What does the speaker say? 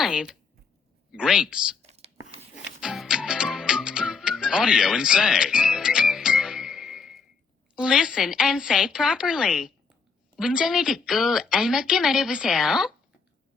Grapes. Audio and say. Listen and say properly. 문장을 듣고 알맞게 말해보세요.